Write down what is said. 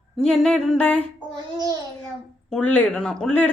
ഇനി എന്നെ ഇടണ്ടേ? ഉള്ളി ഇടണം. ഉള്ളി.